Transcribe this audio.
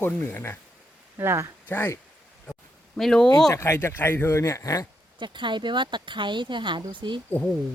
คนเหนือนะ เหรอ ใช่ ไม่รู้ ไอ้จะใครจะใครเธอเนี่ยฮะ จะใครไปว่าตะไคร้เธอหาดูซิ โอ้โห